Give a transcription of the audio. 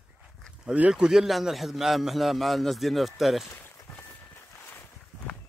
هذه هي الكوديه اللي عندنا الحد معاهم حنا مع الناس ديالنا في التاريخ.